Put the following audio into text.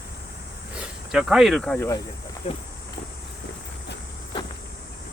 제가 가위를 가져와야 될 것 같아요.